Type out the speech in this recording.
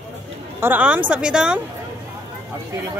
और आम, सफ़ेद आम? 80 रुपये।